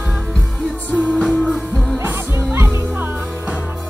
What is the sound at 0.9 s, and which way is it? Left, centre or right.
Music, centre.